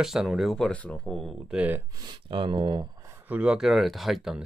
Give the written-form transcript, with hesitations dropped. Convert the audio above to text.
したのレオパレスの方で、振り分けられて入ったんです。